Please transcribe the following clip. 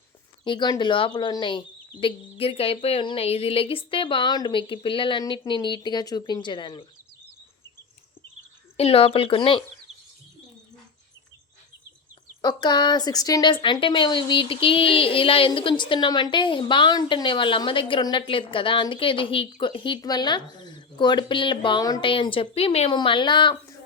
ఇగోండి లోపల ఉన్నాయి, దగ్గరికి అయిపోయి ఉన్నాయి. ఇది లెగిస్తే బాగుండు, మీకు ఈ పిల్లలన్నిటినీ నీట్గా చూపించేదాన్ని. ఈ లోపలికి ఉన్నాయి. ఒక 16 డేస్ అంటే మేము వీటికి ఇలా ఎందుకు ఉంచుతున్నామంటే బాగుంటున్నాయి, వాళ్ళ అమ్మ దగ్గర ఉండట్లేదు కదా, అందుకే ఇది హీట్ వల్ల కోడి పిల్లలు బాగుంటాయి అని చెప్పి మేము మళ్ళా.